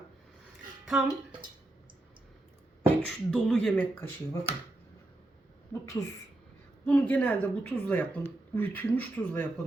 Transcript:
Tam 3 dolu yemek kaşığı bakın. Bu tuz. Bunu genelde bu tuzla yapın. Öğütülmüş tuzla yapın.